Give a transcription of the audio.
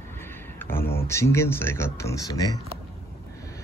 チンゲン菜があったんですよね。